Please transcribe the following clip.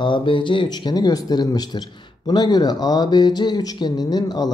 ABC üçgeni gösterilmiştir. Buna göre ABC üçgeninin alanı.